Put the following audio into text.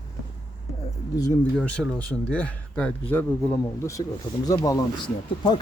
Düzgün bir görsel olsun diye gayet güzel bir uygulama oldu. Sigortamıza bağlantısını yaptık. Park